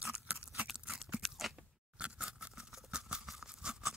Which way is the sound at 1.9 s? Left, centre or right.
Right.